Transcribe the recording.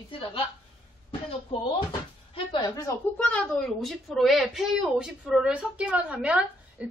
밑에다가 해놓고 할 거예요. 그래서 코코넛 오일 50%에 폐유 50%를 섞기만 하면.